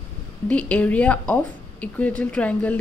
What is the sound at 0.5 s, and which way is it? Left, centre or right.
A woman's voice, centre.